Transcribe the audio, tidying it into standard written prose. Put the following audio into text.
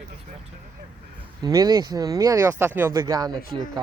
Mieli ostatnio wygrane kilka.